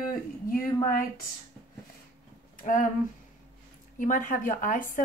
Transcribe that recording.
You might have your eyes